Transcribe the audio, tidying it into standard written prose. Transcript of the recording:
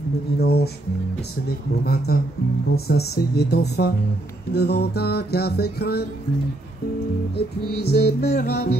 Le dimanche, et ce n'est qu'au matin qu'on s'asseyait enfin devant un café crème, épuisé mais ravi.